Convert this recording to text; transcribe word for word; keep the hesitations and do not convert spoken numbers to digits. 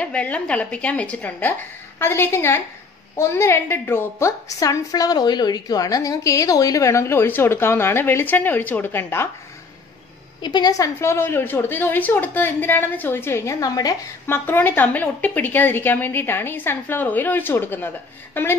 വെള്ളം തിളപ്പിക്കാൻ വെച്ചിട്ടുണ്ട്. അതിലേക്ക് ഞാൻ ഒന്ന് രണ്ട് drop sunflower oil ഒഴിക്കുവാണ്. നിങ്ങൾക്ക് ഏത് ഓയിൽ വേണമെങ്കിലും ഒഴിച്ചു കൊടുക്കാവുന്നതാണ്, വെളിച്ചെണ്ണ ഒഴിച്ചു കൊടുക്കണ്ട. ഇപ്പം ഞാൻ സൺഫ്ലവർ ഓയിൽ ഒഴിച്ചു കൊടുത്തു. ഇത് ഒഴിച്ചു കൊടുത്തത് എന്തിനാണെന്ന് ചോദിച്ചു കഴിഞ്ഞാൽ നമ്മുടെ മക്രോണി തമ്മിൽ ഒട്ടിപ്പിടിക്കാതിരിക്കാൻ വേണ്ടിയിട്ടാണ് ഈ സൺഫ്ലവർ ഓയിൽ ഒഴിച്ചു കൊടുക്കുന്നത്. നമ്മൾ.